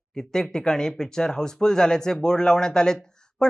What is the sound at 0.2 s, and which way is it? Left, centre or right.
Speech, centre.